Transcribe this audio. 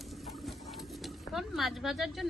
এখন মাছ ভাজার জন্য।